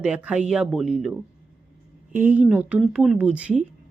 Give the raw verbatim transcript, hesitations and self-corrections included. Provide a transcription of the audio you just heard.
দেখাইয়া বলিল, এই নতুন পুল বুঝি?